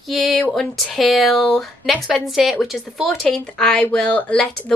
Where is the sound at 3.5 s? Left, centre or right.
Centre.